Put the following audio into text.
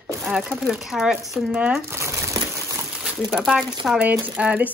A couple of carrots in there. We've got a bag of salad. This